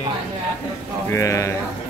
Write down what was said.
Ya.